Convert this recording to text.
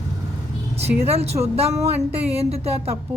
చీరలు చూద్దాము అంటే ఏంటిటా తప్పు?